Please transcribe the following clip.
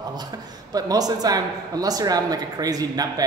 But most of the time, unless you're having like a crazy nutbag